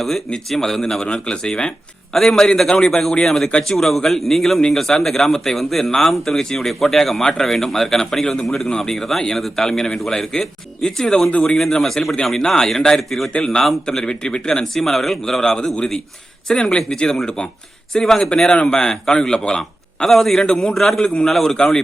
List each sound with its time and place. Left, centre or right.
0.5 s a man's voice: centre
13.3 s speech: centre
14.6 s speech: centre
20.4 s a man's voice: centre
20.7 s a man's voice: centre
21.0 s speech: centre